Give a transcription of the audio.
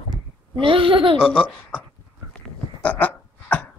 No.